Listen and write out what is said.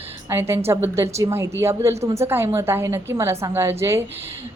आणि त्यांच्याबद्दलची माहिती, याबद्दल तुमचं काय मत आहे नक्की मला सांगा. जय.